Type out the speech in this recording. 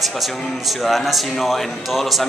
Participación ciudadana, sino en todos los ámbitos.